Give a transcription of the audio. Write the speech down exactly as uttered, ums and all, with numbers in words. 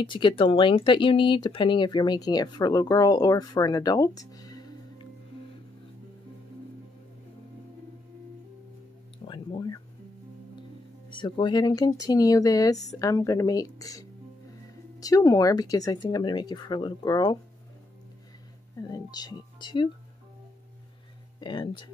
To get the length that you need, depending if you're making it for a little girl or for an adult. One more. So go ahead and continue this. I'm gonna make two more because I think I'm gonna make it for a little girl. And then chain two and